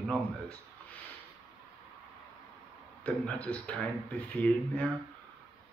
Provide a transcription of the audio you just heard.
Genommen ist. Dann hat es keinen Befehl mehr.